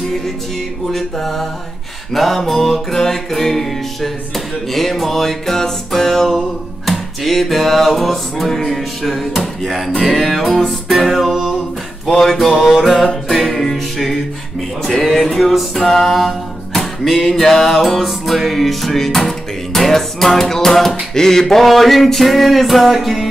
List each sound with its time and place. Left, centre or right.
0.9 s music: centre
11.2 s music: centre